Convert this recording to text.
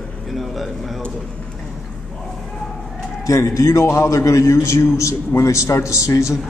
You know, like my whole. Danny, do you know how they're going to use you when they start the season?